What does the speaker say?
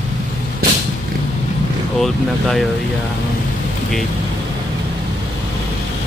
Old na kayo iyang gate.